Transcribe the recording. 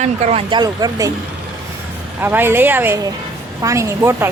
કરવાનું ચાલુ કરી દઈ. આ ભાઈ લઈ આવે છે પાણીની બોટલ.